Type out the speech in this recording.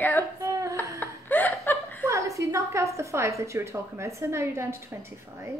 Well, if you knock off the 5 that you were talking about, so now you're down to 25.